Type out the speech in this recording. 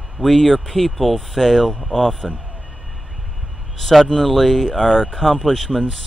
We, your people, fail often. Suddenly, our accomplishments